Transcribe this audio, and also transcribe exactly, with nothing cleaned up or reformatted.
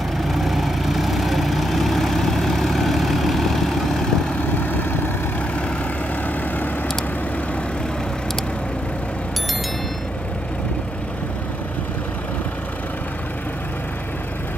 (no speech)